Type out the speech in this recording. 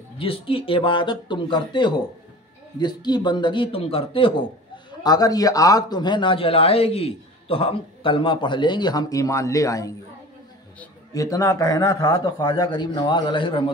जिसकी इबादत तुम करते हो, जिसकी बंदगी तुम करते हो, अगर ये आग तुम्हें ना जलाएगी तो हम कलमा पढ़ लेंगे, हम ईमान ले आएंगे। इतना कहना था तो ख्वाजा गरीब नवाज़ अलैहि रहमत।